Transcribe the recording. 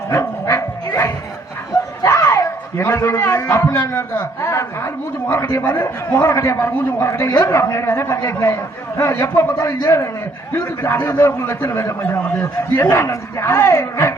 என்ன சொல்லுது? அப்படின்னா என்ன அர்த்தம்? ஆள் மூஞ்சி முகர கட்டிய பாரு, முகர கட்டிய பாரு, மூஞ்சி முகர கட்டிய ஏறு அப்படின்னு வேற பாரு. எப்ப பார்த்தாலும் இதே வேலை. இழுத்துட்டு அதே உங்களுக்கு லட்சணம் வேலை மச்சான் வந்து என்ன நினைச்சிட்டு?